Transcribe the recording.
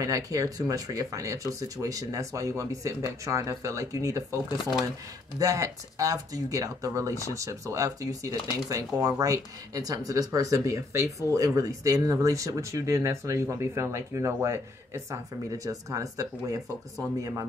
Not care too much for your financial situation. That's why you're going to be sitting back trying to feel like you need to focus on that after you get out the relationship. So after you see that things ain't going right in terms of this person being faithful and really staying in a relationship with you, then that's when you're going to be feeling like, you know what, it's time for me to just kind of step away and focus on me and my